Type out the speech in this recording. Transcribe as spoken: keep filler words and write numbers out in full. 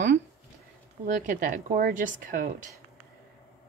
Look at that gorgeous coat.